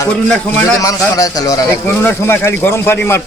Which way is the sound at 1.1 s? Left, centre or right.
Left.